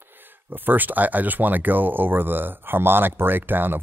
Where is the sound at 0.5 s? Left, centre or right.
Right.